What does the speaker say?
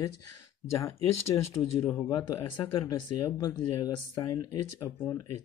जहाँ h tends to 0 होगा तो ऐसा करने से अब बन जाएगा sine h upon h.